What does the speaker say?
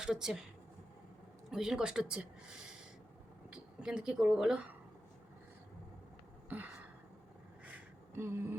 হচ্ছে, ভীষণ কষ্ট হচ্ছে, কিন্তু কী করবো বলো?